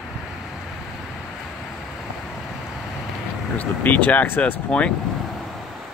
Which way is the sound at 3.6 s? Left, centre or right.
Left.